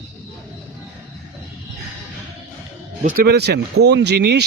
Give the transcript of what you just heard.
বুঝতে পেরেছেন? কোন জিনিস?